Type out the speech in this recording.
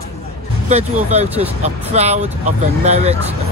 Federal voters are proud of their merits.